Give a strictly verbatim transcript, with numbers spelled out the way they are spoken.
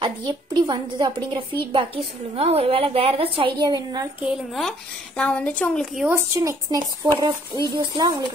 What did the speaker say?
அது எப்படி வந்தது அப்படிங்கிற ஃபீட்பேக்கே சொல்லுங்கள். ஒருவேளை வேறு ஏதாச்சும் ஐடியா வேணும்னாலும் கேளுங்க. நான் வந்துச்சு உங்களுக்கு யோசிச்சு நெக்ஸ்ட் நெக்ஸ்ட் போடுற வீடியோஸ்லாம் உங்களுக்கு.